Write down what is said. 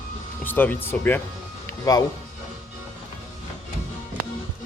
Ustawić sobie wał.